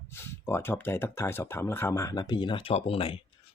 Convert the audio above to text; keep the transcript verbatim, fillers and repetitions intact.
ก็ชอบใจทักทายสอบถามราคามานะพี่นะชอบองค์ไหน